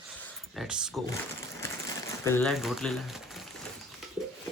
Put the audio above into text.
Let's go. પેલા line રોટલી લાય.